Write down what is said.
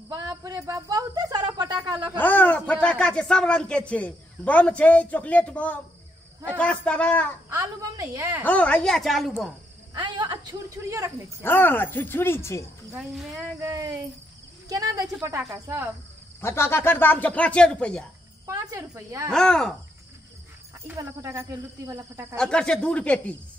बाप रे बाप, बहुते सारा पटाखा लऽ। हाँ, फटाका छै, सब रंग के छै, बम छै, चॉकलेट बम, आकाश तारा। आलू बम नहीं है? हाँ, हैया छै आलू बम। आइयो, आ छुरछुरियो रखने छियै? हाँ, छुरछुरी छै। गई में गई, केना दै छै पटाखा सब? फटाका कर दाम छै 5 रुपैआ। 5 रुपैआ? हाँ। ई वाला फटाका के, लुत्ती वाला फटाका? एकर छै 2 रुपये पीस।